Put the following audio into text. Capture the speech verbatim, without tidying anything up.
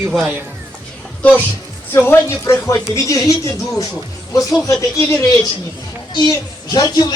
Співаємо. Тож сьогодні приходьте відігріти душу, послухати і ліричні, і жартівливі.